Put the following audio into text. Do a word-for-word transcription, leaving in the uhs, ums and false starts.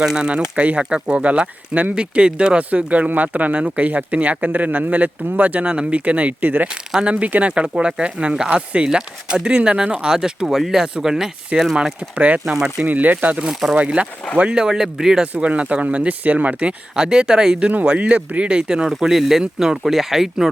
ನಾನು ಕೈ ಹಾಕಕ್ಕೆ ಹೋಗಲ್ಲ. ನಂಬಿಕೆ ಇದ್ದವ್ರ ಹಸುಗಳಿಗೆ ಮಾತ್ರ ನಾನು ಕೈ ಹಾಕ್ತೀನಿ. ಯಾಕಂದರೆ ನನ್ನ ಮೇಲೆ ತುಂಬ ಜನ ನಂಬಿಕೆನ ಇಟ್ಟಿದ್ದಾರೆ. ಆ ನಂಬಿಕೆನ ಕಳ್ಕೊಳ್ಳೋಕ್ಕೆ ನನಗೆ ಆಸೆ ಇಲ್ಲ. ಅದರಿಂದ ನಾನು ಆದಷ್ಟು ಒಳ್ಳೆ ಹಸುಗಳನ್ನೇ ಸೇಲ್ ಮಾಡೋಕ್ಕೆ ಪ್ರಯತ್ನ ಮಾಡ್ತೀನಿ. ಲೇಟ್ ಆದ್ರೂ ಪರವಾಗಿಲ್ಲ, ಒಳ್ಳೆ ಒಳ್ಳೆ ಬ್ರೀಡ್ ಹಸುಗಳನ್ನ ತೊಗೊಂಡು ಬಂದು ಸೇಲ್ ಮಾಡ್ತೀನಿ. ಅದೇ ಥರ ಇದನ್ನು ಒಳ್ಳೆ ಬ್ರೀಡ್ ಐತೆ ನೋಡ್ಕೊಳ್ಳಿ, ಲೆಂತ್ ನೋಡ್ಕೊಳ್ಳಿ, ಹೈಟ್.